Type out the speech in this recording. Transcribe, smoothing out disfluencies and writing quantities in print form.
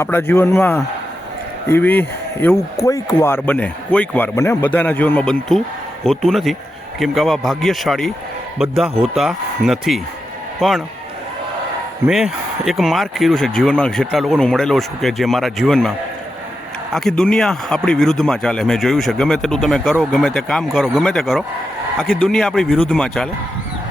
આપણા જીવનમાં એવું કોઈક વાર બને, કોઈક વાર બને, બધાના જીવનમાં બનતું હોતું નથી, કેમ કે આવા ભાગ્યશાળી બધા હોતા નથી. પણ મેં એક માર્ક કર્યું છે જીવનમાં, જેટલા લોકોનું મળેલો છું કે જે મારા જીવનમાં આખી દુનિયા આપણી વિરુદ્ધમાં ચાલે. મેં જોયું છે, ગમે તેટલું તમે કરો, ગમે તે કામ કરો, ગમે તે કરો, આખી દુનિયા આપણી વિરુદ્ધમાં ચાલે.